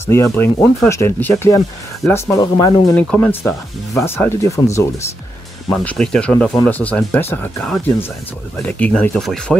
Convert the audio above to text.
Näher bringen und verständlich erklären. Lasst mal eure Meinung in den Comments da. Was haltet ihr von Solis? Man spricht ja schon davon, dass es ein besserer Guardian sein soll, weil der Gegner nicht auf euch feuert.